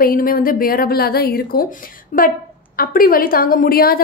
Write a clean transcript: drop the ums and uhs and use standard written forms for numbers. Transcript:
பெயினுமே வந்து பேரபிளாக தான் இருக்கும். பட் அப்படி வலி தாங்க முடியாத.